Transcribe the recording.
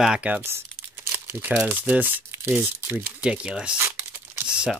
Backups because this is ridiculous. So.